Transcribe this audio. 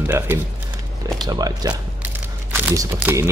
Mandarin, saya bisa baca. Jadi seperti ini.